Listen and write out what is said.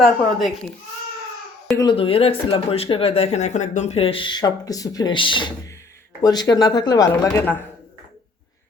তারপরও দেখি এগুলো ধুয়ে রাখছিলাম পরিষ্কার করে, দেখেন এখন একদম ফ্রেশ, সব কিছু ফ্রেশ। পরিষ্কার না থাকলে ভালো লাগে না।